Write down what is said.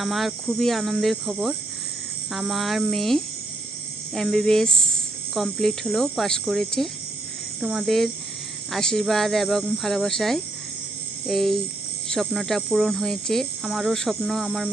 আমার খুবই আনন্দের খবর, আমার মেয়ে এমবিবিএস কমপ্লিট হলো, পাশ করেছে। তোমাদের আশীর্বাদ এবং ভালোবাসায় এই স্বপ্নটা পূরণ হয়েছে। আমারও স্বপ্ন আমার।